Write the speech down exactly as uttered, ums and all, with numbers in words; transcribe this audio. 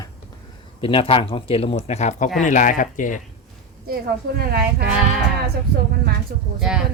เป็นแนวทางของเจละมุดนะครับขอบคุณในไลน์ครับเจ เจ๊ขอบคุณอะไรค่ะสุขๆมันหมานสุขุสุขคน